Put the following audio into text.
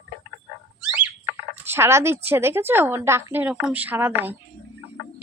সাড়া দিচ্ছে, দেখেছো? ও ডাকলে এরকম সাড়া দেয়।